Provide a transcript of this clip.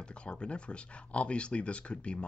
The Carboniferous. Obviously, this could be